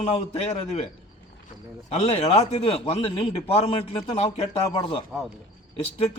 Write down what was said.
ನಾವು ತಯಾರದೀವಿ. ಅಲ್ಲ, ಹೇಳಾತಿದ್ವಿ, ಒಂದು ನಿಮ್ಮ ಡಿಪಾರ್ಟ್ಮೆಂಟ್ಲಿಂತ ನಾವು ಕೆಟ್ಟ ಆಗ್ಬಾರ್ದು. ಹೌದು. ಇಷ್ಟಕ್ಕೆ.